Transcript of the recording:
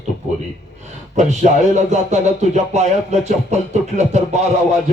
तू पोरी, पण शाळेला जाताना तुझ्या पायातलं चप्पल तुटलं तर 12 वाजे.